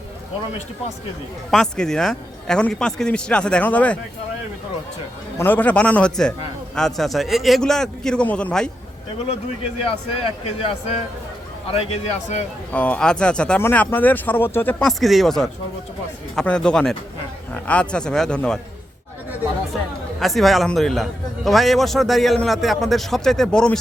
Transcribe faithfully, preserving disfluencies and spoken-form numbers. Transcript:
বড় মিষ্টি পাঁচ কেজি। পাঁচ কেজি না? এখন কি পাঁচ কেজি মিষ্টি আছে, দেখানো যাবে? কড়াইয়ের ভিতর হচ্ছে। মানে ওই পাশে বানানো হচ্ছে। আচ্ছা আচ্ছা, এ- এগুলা কিরকম ওজন ভাই? এগুলো দুই কেজি আছে, এক কেজি আছে, আড়াই কেজি আছে। ও আচ্ছা আচ্ছা, তার মানে আপনাদের সর্বোচ্চ হচ্ছে পাঁচ কেজি এই বছর? সর্বোচ্চ পাঁচ কেজি। আপনাদের দোকানের। হ্যাঁ, আচ্ছা আচ্ছা ভাইয়া, ধন্যবাদ। আসি ভাই, আলহামদুলিল্লাহ। তো ভাই, এবছর দাঁড়িয়াল মেলাতে আপনাদের সবচাইতে বড় মিষ্টি।